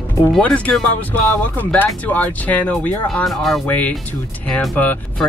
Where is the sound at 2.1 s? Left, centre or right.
Centre.